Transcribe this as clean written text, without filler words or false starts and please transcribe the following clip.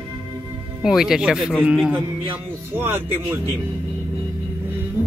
Uite ce frumos. Că mi-am foarte mult timp.